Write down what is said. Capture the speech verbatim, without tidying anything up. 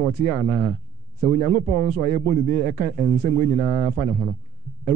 Ɔteɛ anaa? Sɛ Onyankopɔn nso a yɛbɔ ne din ɛka nsɛm wei nyinaa fa ne ho no.